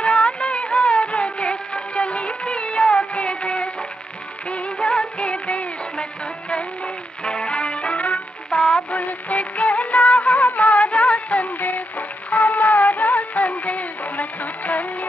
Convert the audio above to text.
नैहर देश, चली पिया के देश, पिया के देश मैं तो चली। बाबुल से कहना हमारा संदेश, हमारा संदेश, मैं तो चली।